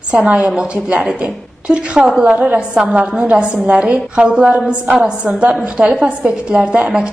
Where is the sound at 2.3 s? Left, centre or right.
Right.